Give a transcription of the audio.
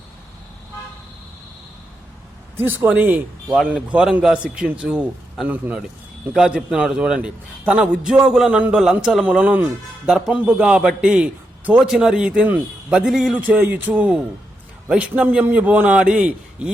తీసుకొని వాళ్ళని ఘోరంగా శిక్షించు అని అంటున్నాడు. ఇంకా చెప్తున్నాడు చూడండి. తన ఉద్యోగుల నండు లంచలములను దర్పంబుగా బట్టి తోచిన రీతిన్ బదిలీలు చేయుచు వైష్ణమ్యమ్యు బోనాడి.